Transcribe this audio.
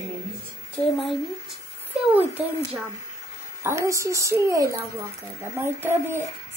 Cei mai mici se uită în geam. Au și ei la joacă, dar mai trebuie.